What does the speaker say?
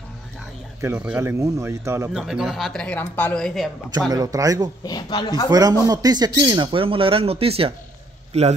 Ay, Que lo regalen uno, ahí estaba la oportunidad. No me cómo va a traer gran palo ese. Yo me lo traigo. Palo Y fuéramos noticia aquí, Dina, fuéramos la gran noticia. La